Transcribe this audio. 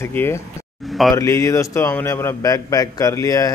और लीजिए दोस्तों, हमने अपना बैग पैक कर लिया है।